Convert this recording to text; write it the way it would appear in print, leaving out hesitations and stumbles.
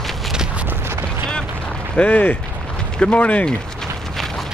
Hey, good morning.